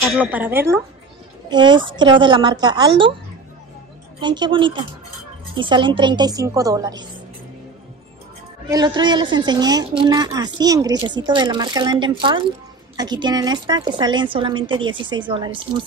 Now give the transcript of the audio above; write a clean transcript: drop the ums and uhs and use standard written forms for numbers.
Para verlo. Es, creo, de la marca Aldo. Vean qué bonita. Y salen $35. El otro día les enseñé una así en grisecito de la marca London Fog. Aquí tienen esta que sale en solamente $16. Un